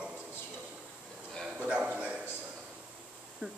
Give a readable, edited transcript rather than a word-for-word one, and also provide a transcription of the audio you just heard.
Instructor. But that was last time.